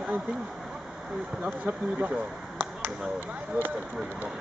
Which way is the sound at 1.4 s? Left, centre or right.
Right.